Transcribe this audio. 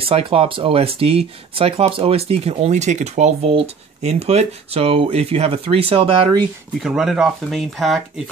Cyclops OSD. Cyclops OSD can only take a 12 volt input, so if you have a 3-cell battery, you can run it off the main pack. If